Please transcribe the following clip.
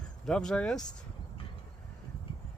Dobrze jest?